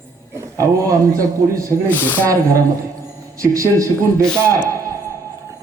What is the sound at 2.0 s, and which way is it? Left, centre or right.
Speech, left.